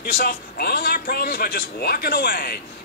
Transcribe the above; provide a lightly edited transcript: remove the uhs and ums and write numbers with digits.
You solved all our problems by just walking away.